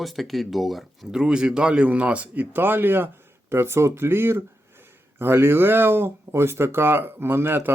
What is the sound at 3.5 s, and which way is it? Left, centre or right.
Speech, right.